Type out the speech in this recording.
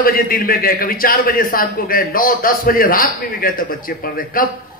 बजे दिन में गए, कभी 4 बजे शाम को गए, 9-10 बजे रात में भी गए तो बच्चे पढ़ रहे। कब?